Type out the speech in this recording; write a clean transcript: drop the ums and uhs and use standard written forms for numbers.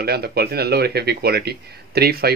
அந்த குவாலிட்டி நல்ல ஒரு ஹெவி குவாலிட்டி. 35.